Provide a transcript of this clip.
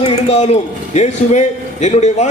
இருந்தாலும் இயேசுவே என்னுடைய.